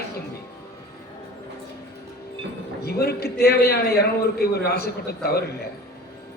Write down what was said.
முடியும். இவருக்கு தேவையான 200க்கு இவர் ஆசைப்பட்ட தவறு இல்லை.